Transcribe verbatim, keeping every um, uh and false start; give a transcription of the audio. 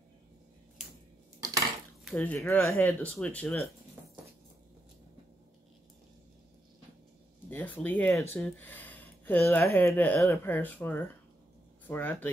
'Cause your girl had to switch it up. Definitely had to. 'Cause I had that other purse for, for I think.